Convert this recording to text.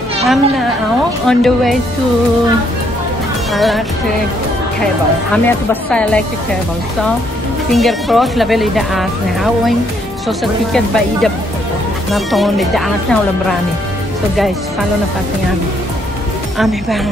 I'm now on the way to electric cable. Ami atu bá sa'e electric cable. So, finger cross labele ida aas ne'e. Ha'u ohin sosa tiket ba ida natoon, ida aas ne'e ha'u la brani. So guys, follow nafatin ami. Ami bá.